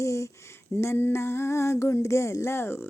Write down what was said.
ನನ್ನ ಗುಂಡ್ಗೆ ಲವ್.